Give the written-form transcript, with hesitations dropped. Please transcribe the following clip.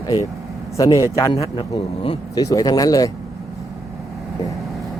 ไอ้เสน่ห์จันทร์ฮะนะหืมสวยๆทั้งนั้นเลย